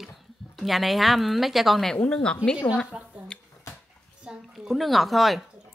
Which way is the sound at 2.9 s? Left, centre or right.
Centre.